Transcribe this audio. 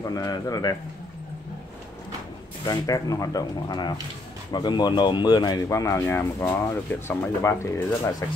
Còn rất là đẹp. Đang test nó hoạt động hoàn hảo. Và cái mùa nồm mưa này thì bác nào nhà mà có điều kiện sắm máy rửa bát thì rất là sạch.